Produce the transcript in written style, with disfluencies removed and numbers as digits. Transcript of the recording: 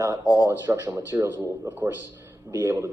Not all instructional materials will, of course, be able to